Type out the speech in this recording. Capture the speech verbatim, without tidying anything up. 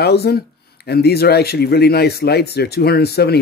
And these are actually really nice lights. They're two hundred seventy.